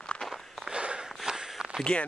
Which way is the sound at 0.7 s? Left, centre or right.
Right.